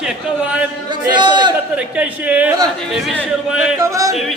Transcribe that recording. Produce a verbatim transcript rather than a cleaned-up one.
एकावन्न, एकसष्ट, एकाहत्तर, एक्क्याऐंशी, तेवीसशे रुपये, तेवीस.